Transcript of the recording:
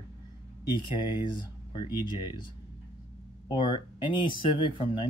EKs or EJs, or any Civic from